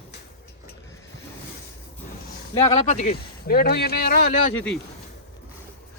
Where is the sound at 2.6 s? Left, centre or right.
Centre.